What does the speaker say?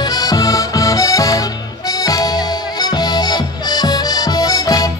(no speech)